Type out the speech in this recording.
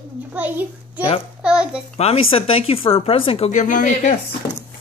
But you just like this. Mommy said thank you for her present. Go give Mommy a kiss.